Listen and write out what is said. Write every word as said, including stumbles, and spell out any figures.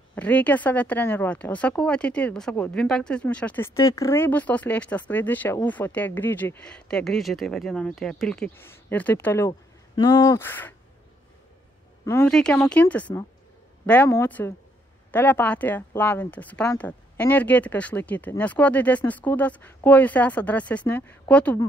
Reikia save treniruoti. O sakau, ateity, sakau, dvim penktais, dvim šeštais tikrai bus tos lėkštės, skraidys čia U F O, tie grydžiai, tie grydžiai tai vadinami, tie pilkiai ir taip toliau. Nu, nu, reikia mokintis, nu. Be emocijų. Telepatiją lavinti, suprantat? Energetiką išlaikyti. Nes kuo didesnis kūnas, kuo jūs esat drąsesni, kuo tu